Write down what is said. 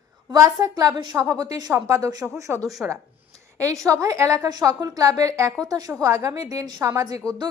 ওয়াসা ক্লাবের সভাপতি, সম্পাদক সহ সদস্যরা। এই সভায় এলাকার সকল ক্লাবের একতা সহ আগামী দিন সামাজিক উদ্যোগ।